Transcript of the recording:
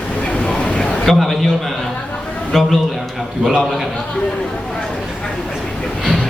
ก็พาไปเที่ยวมา รอบโลกแล้วนะครับ ถือว่ารอบแล้วกันนะ